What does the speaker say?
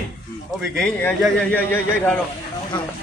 ဟုတ်ပြီဂိမ်းရိုက်ရိုက်ရိုက်ရိုက်ရိုက်ထားတော့။